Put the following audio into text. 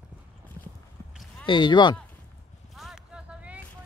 Így van.